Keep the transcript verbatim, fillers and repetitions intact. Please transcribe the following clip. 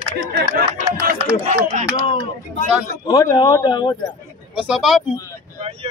Asante. Order, order, order. Kwa sababu.